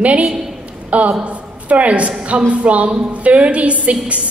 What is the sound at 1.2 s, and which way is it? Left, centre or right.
A woman's voice, right.